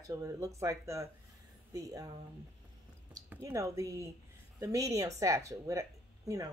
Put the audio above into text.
It looks like the medium satchel with, you know.